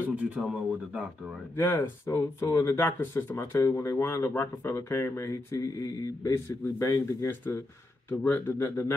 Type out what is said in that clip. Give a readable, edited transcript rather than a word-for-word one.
That's what you're talking about with the doctor, right? Yes. So in the doctor system, I tell you, when they wind up, Rockefeller came and he basically banged against the